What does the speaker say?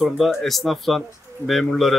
Platformda esnaftan memurlara,